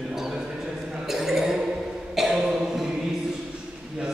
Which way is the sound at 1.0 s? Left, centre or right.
Centre.